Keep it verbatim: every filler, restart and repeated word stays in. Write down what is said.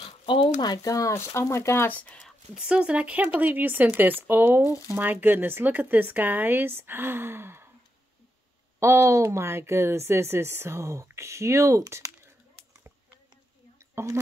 Oh my gosh. Oh my gosh. Susan, I can't believe you sent this. Oh my goodness. Look at this, guys. Oh my goodness. This is so cute. Oh my.